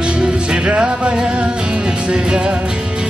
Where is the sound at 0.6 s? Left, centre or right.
Right.